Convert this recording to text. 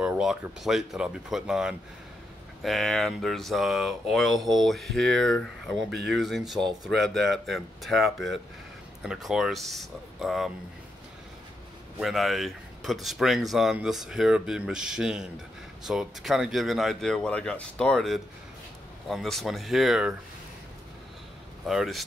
A rocker plate that I'll be putting on. And there's a oil hole here I won't be using, so I'll thread that and tap it. And of course, when I put the springs on, this here will be machined. So to kind of give you an idea of what I got started on this one here, I already